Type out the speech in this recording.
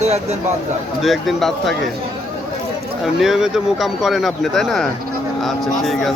একদিন বাদ যায়। দু একদিন বাদ থাকে। আর নিয়মিত মুকাম করেন আপনি, তাই না? আচ্ছা, ঠিক আছে।